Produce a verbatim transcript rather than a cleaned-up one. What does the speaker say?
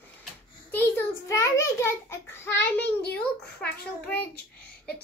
Diesel's very good at climbing the old Crestle Bridge. It's